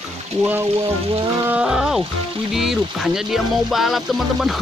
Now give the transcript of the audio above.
Wow, wow, wow. Widih, rupanya dia mau balap teman-teman.